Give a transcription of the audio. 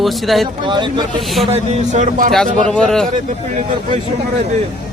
व्यवस्थित आहेत. त्याचबरोबर. पैसे होणार आहे ते.